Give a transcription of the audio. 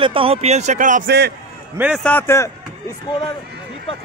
लेता हूं पीएन शेखर आपसे। मेरे साथ स्कोरर दीपक।